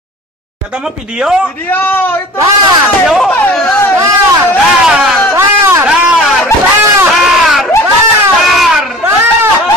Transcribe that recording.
Kata mah video. Video itu. Video. Dar. Dar. Dar. Dar. Dar. Dar.